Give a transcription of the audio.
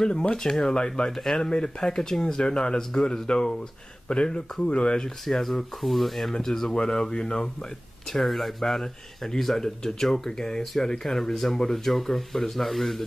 Really much in here, like the animated packagings, they're not as good as those, but they look cool though. As you can see, has little cooler images or whatever, you know, like Terry like battling, and these are the Joker gang. See how they kind of resemble the Joker, but it's not really the